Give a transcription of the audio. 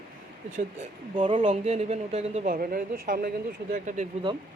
বড় লং দিয়ে নেবেন, ওটা কিন্তু পারবেন না। কিন্তু সামনে কিন্তু শুধু একটা ডেক বুদাম।